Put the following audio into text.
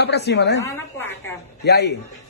Lá pra cima, né? Lá na placa. E aí?